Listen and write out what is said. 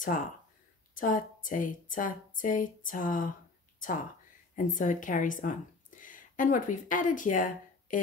Ta, ta, te, ta, te, ta, ta. And so it carries on. And what we've added here